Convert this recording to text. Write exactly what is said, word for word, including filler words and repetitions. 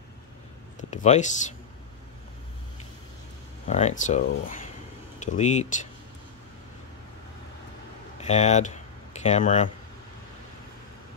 The device. All right, so delete, add, camera.